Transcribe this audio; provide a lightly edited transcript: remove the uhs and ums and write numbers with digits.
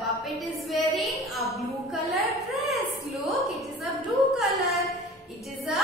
Puppet is wearing a blue color dress. Look, it is a blue color. It is a